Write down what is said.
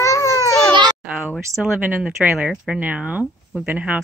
Oh, we're still living in the trailer for now. We've been house